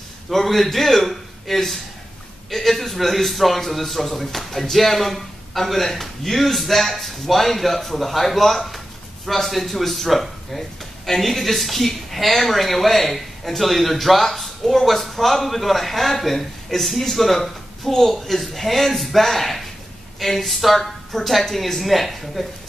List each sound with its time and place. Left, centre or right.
0.3 s speech: centre